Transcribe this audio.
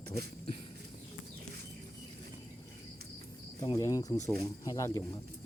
ทษ ต้องเลี้ยงสูงๆให้รากหยงครับ